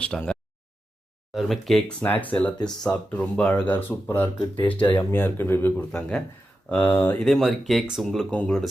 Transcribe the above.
வச்சிட்டாங்க. எல்லாருமே cake, snacks எல்லாத்தையும் சாப்பிட்டு ரொம்ப அழகாக, சூப்பராக இருக்குது, டேஸ்டியாக, யம்மியாக இருக்குன்னு ரிவ்யூ கொடுத்தாங்க. இதே மாதிரி கேக்ஸ் உங்களுக்கும் உங்களோட.